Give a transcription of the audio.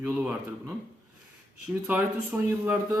Yolu vardır bunun. Şimdi tarihte son yıllarda